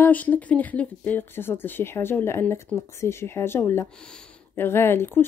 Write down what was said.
واش لك فين يخليوك ديري اقتصاد لشي حاجة ولا انك تنقصي شي حاجة ولا غالي. كلشي.